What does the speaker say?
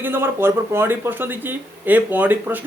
কিন্তু আমার পরপর 15টি প্রশ্ন দিচ্ছি, এই 15টি প্রশ্ন।